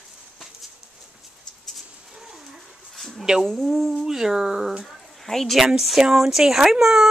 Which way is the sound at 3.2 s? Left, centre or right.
Centre.